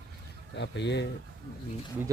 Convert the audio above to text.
આ ભાઈએ બીજા.